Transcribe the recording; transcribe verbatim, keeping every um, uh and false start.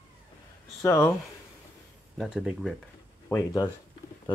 So, that's a big rip. Wait, it does.